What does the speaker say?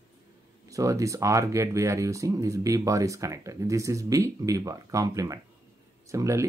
So this OR gate we are using, this B bar is connected. This is B, B bar complement. Similarly,